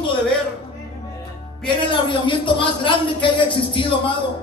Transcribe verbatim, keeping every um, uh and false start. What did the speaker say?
De ver. Viene el avivamiento más grande que haya existido, amado.